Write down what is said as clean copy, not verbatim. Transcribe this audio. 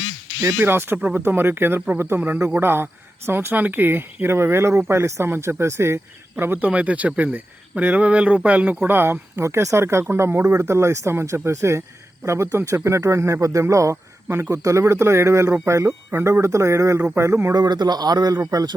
AP రాష్ట్ర ప్రభుత్వం మరియు కేంద్ర ప్రభుత్వం రెండు కూడా సంవత్సరానికి 20,000 రూపాయలు ఇస్తామని చెప్పేసి ప్రభుత్వం అయితే చెప్పింది. మరి 20,000 రూపాయలను కూడా ఒకేసారి కాకుండా మూడు విడతల్లో ఇస్తామని చెప్పేసి ప్రభుత్వం చెప్పినటువంటి నేపథ్యంలో మనకు తొలి విడతలో 7,000 రూపాయలు, రెండో విడతలో 7,000 రూపాయలు, మూడో విడతలో 6,000 రూపాయలు.